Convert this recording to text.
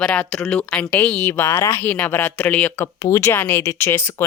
నవరాత్రులు అంటే ఈ వారాహి నవరాత్రుల యొక్క పూజ అనేది చేసుకొని.